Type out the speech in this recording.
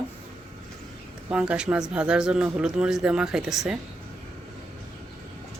পাঙ্গাস মাছ ভাজার জন্য হলুদ মরিচ দিয়ে মাখাইতেছে।